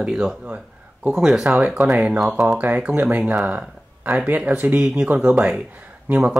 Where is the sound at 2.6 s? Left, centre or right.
Centre.